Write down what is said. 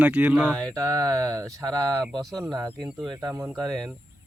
নাকি হলো? না, এটা সারা বছর না, কিন্তু এটা মন করেন।